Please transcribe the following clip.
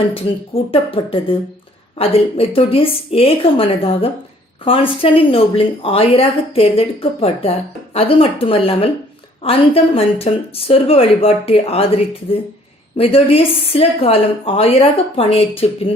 மன்றம் கூட்டப்பட்டது. அதில் மெத்தோடியஸ் ஏகமனதாக கான்ஸ்டான்டினோபிளின் ஆயராக தேர்ந்தெடுக்கப்பட்டார். அது மட்டுமல்லாமல் அந்த மன்றம் சொர்ப வழிபாட்டை ஆதரித்தது. மெத்தோடியஸ் சில காலம் ஆயராக பணியாற்றிய பின்